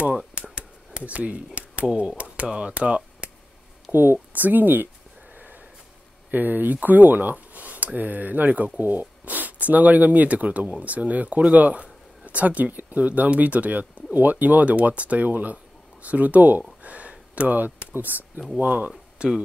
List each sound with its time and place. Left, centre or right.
0.3 s a sound: right
2.0 s speech: right
3.9 s speech: right
6.3 s speech: right
16.8 s a sound: right
18.6 s speech: right
18.9 s speech: centre